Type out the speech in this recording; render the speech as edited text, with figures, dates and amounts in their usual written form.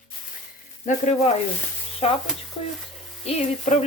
Накриваю шапочкою і відправляю.